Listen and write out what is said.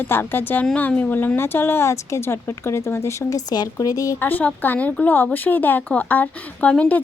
তার জন্য আমি বললাম না চলো আজকে ঝটপট করে তোমাদের সঙ্গে শেয়ার করে দিই। আর সব কানেরগুলো অবশ্যই দেখো আর কমেন্টে।